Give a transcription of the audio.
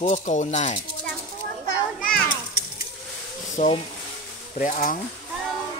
ពោះកូនដែរ ចំពោះកូនដែរ សូមព្រះអង្គ